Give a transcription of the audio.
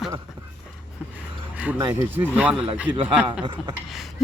คุณนายเคยชื่อนอนแล้วล่ะคิดว่า